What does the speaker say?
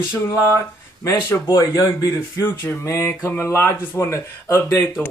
Shooting live? Man, it's your boy Young B the Future, man. Coming live. Just want to update the